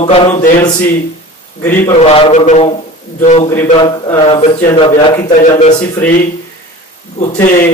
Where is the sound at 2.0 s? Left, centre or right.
Left.